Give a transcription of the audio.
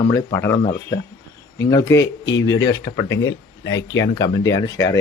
നമ്മൾ പഠനം നടത്തുക. നിങ്ങൾക്ക് ഈ വീഡിയോ ഇഷ്ടപ്പെട്ടെങ്കിൽ ലൈക്ക് ചെയ്യാനും കമൻറ്റ് ചെയ്യാനും ഷെയർ.